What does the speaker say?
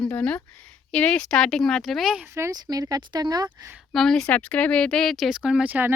ఉంటాను. ఇదే స్టార్టింగ్ మాత్రమే ఫ్రెండ్స్. మీరు ఖచ్చితంగా మమ్మల్ని సబ్స్క్రైబ్ అయితే చేసుకోండి మా ఛానల్.